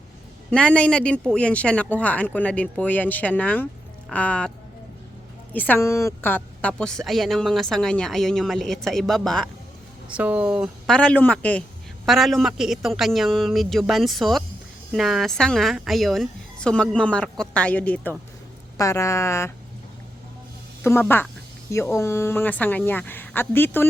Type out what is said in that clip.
Nanay na din po yan siya, nakuhaan ko na din po yan siya ng isang cut. Tapos ayan ang mga sanga niya, ayun yung maliit sa ibaba. So, para lumaki. Para lumaki itong kanyang medyo bansot na sanga, ayun. So, magmamarkot tayo dito para tumaba yung mga sanga niya. At dito